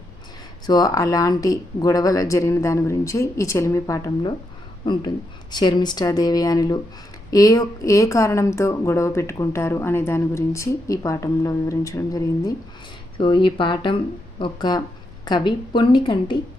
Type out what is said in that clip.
So అలాంటి గొడవలు జరిగిన దాని గురించి ఈ చెలిమి పాఠంలో ఉంటుంది. శర్మిష్ఠ దేవయానులు ఏ ఏ కారణంతో గొడవ పెట్టుకుంటారు అనే దాని గురించి ఈ పాఠంలో వివరించడం జరిగింది. సో ఈ పాఠం ఒక కవి పొన్నికంటి.